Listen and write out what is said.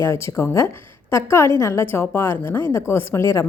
வச்சுக்கோங்க. தக்காளி நல்லா சோப்பாக இருந்ததுன்னா இந்த கோஸ்மல்லி ரொம்ப